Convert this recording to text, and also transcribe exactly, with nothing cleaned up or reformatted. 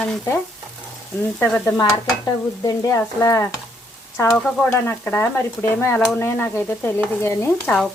అంటే అంత పెద్ద మార్కెట్ అవుద్దండి అసలు. చౌక కూడా అక్కడ. మరి ఇప్పుడేమో ఎలా ఉన్నాయో నాకైతే తెలియదు కానీ చౌక.